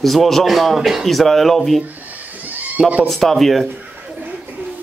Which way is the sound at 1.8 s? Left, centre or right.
Right.